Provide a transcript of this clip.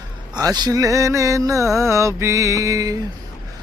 আসলেন নবী।